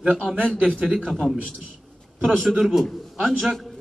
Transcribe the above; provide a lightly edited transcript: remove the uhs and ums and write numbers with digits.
Ve amel defteri kapanmıştır. Prosedür bu. Ancak